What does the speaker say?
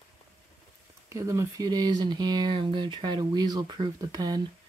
Give them a few days in here. I'm going to try to weasel-proof the pen.